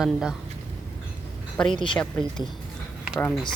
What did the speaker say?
Ganda. Pretty siya, pretty. Promise.